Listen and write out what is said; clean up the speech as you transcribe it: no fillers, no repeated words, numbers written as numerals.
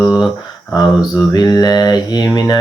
আউযু বিল্লাহি।